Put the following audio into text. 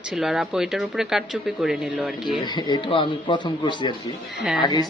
ছিল, আর আপু এটার উপরে কারচুপি করে নিল আর কি। এটাও আমি প্রথম করছি আর কি। হ্যাঁ। আগে।